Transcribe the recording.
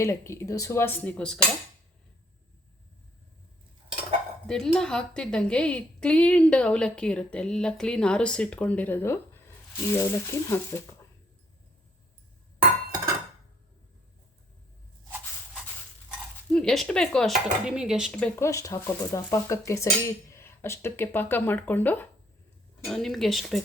ಏಲಕ್ಕಿ, ಇದು ಸುವಾಸನೆಗೋಸ್ಕರ. ಇದೆಲ್ಲ ಹಾಕ್ತಿದ್ದಂಗೆ ಈ ಕ್ಲೀನ್ಡ್ ಅವಲಕ್ಕಿ ಇರುತ್ತೆ, ಎಲ್ಲ ಕ್ಲೀನ್ ಆರಿಸಿಟ್ಕೊಂಡಿರೋದು, ಈ ಅವಲಕ್ಕಿನ ಹಾಕಬೇಕು. ಎಷ್ಟು ಬೇಕೋ ಅಷ್ಟು, ನಿಮಗೆ ಎಷ್ಟು ಬೇಕೋ ಅಷ್ಟು ಹಾಕ್ಕೋಬೋದು. ಆ ಪಾಕಕ್ಕೆ ಸರಿ ಅಷ್ಟಕ್ಕೆ ಪಾಕ ಮಾಡಿಕೊಂಡು ನಿಮಗೆ ಎಷ್ಟು ಬೇಕು.